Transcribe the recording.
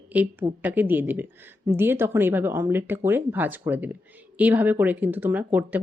এই পুরটাকে দিয়ে দেবে। দিয়ে তখন এইভাবে অমলেটটা করে ভাজ করে দেবে। এইভাবে করে কিন্তু তোমরা করতে।